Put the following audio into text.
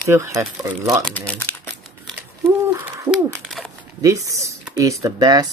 Still have a lot, man. Woo-hoo. This is the best.